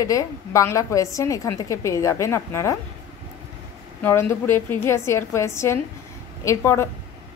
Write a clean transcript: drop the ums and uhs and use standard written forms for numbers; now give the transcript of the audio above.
Bangla question এখান থেকে পেয়ে যাবেন আপনারা। নরেন্দ্রপুরের previous year question. এরপর।